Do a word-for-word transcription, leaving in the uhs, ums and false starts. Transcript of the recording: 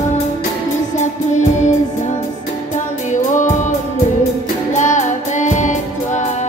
Que sa présence t'environne, là avec toi.